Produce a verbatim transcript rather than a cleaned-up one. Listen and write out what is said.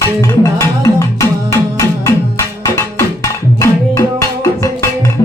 திருநாளம்மா. மணியோசை.